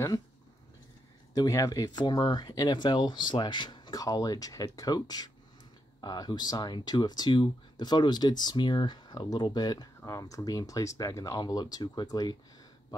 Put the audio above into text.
Then we have a former NFL slash college head coach who signed 2 of 2. The photos did smear a little bit from being placed back in the envelope too quickly, but